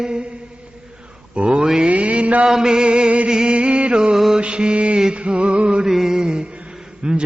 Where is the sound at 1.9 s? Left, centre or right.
Right.